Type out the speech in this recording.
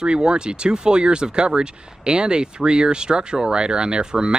Warranty, 2 full years of coverage, and a 3-year structural rider on there for